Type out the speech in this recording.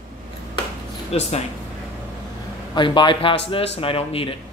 This thing. I can bypass this and I don't need it.